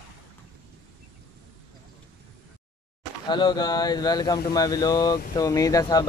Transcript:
Hello guys, welcome to my vlog. تو امید ہے سب۔